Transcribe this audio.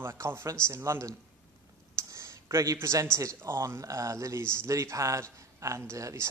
Conference in London. Greg, you presented on Lilly's LilyPad and the